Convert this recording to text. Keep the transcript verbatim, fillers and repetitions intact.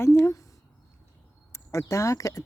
Так.